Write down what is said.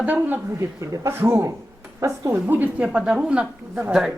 Подарунок будет тебе. Постой. Шо? Постой, будет тебе подарунок. Давай. Дай.